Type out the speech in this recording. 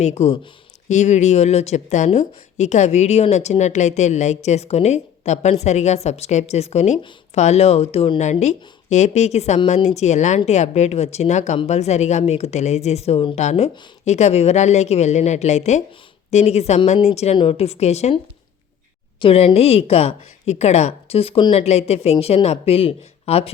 మీకు ఈ వీడియోలో చెప్తాను. ఇక వీడియో నచ్చినట్లయితే లైక్ చేసుకొని తప్పనిసరిగా సబ్స్క్రైబ్ చేసుకొని ఫాలో అవుతూ ఉండండి. ఏపీకి సంబంధించి ఎలాంటి అప్డేట్ వచ్చినా కంపల్సరీగా మీకు తెలియజేస్తూ ఉంటాను. ఇక వివరాల్లోకి వెళ్ళినట్లయితే దీనికి సంబంధించిన నోటిఫికేషన్ చూడండి. ఇక ఇక్కడ చూసుకున్నట్లయితే pension appeal option.